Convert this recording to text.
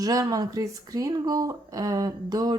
German Kris Kringle.